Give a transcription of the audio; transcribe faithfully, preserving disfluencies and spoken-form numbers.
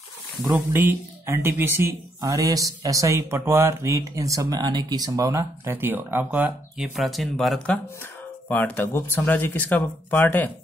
Group D, N T P C, R S, S I, पटवार, रीट, इन सब में आने की संभावना रहती है। और आपका ये प्राचीन भारत का पार्ट था। गुप्त साम्राज्य किसका पार्ट है?